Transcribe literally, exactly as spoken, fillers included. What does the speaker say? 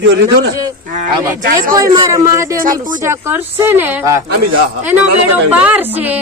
અને જે કોઈ મારા મહાદેવની પૂજા કરશે ને એનો બેડો પાર છે.